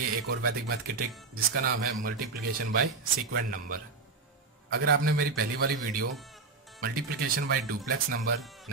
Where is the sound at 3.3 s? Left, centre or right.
Centre.